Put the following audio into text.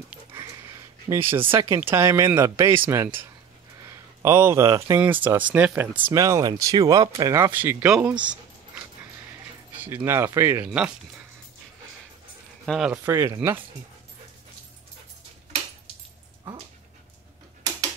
Misha's second time in the basement. All the things to sniff and smell and chew up, and off she goes. She's not afraid of nothing. Not afraid of nothing. Oh.